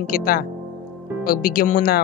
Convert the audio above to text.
Kita. Pagbigyan mo na.